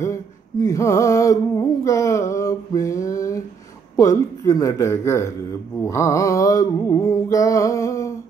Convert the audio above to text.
निहारूंगा मैं, पलक न डगर बुहारूंगा।